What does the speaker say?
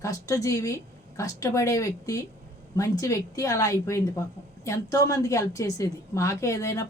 కష్టజీవి, కష్టపడే వ్యక్తి, మంచి వ్యక్తి అలా అయిపోయింది పాపం. ఎంతోమందికి హెల్ప్ చేసేది. మాకే ఏదైనా.